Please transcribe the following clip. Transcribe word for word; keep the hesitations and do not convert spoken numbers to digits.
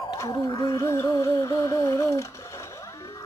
Do do do do do do do do.